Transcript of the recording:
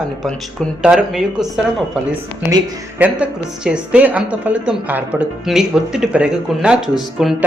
పంచుకుంటారు. మీ యొక్క శ్రమ ఫలిస్తుంది. ఎంత కృషి చేస్తే అంత ఫలితం ఏర్పడుతుంది. ఒత్తిడి పెరగకుండా చూసుకుంటారు.